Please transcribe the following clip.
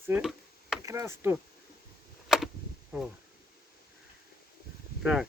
Це якраз то. О. Так.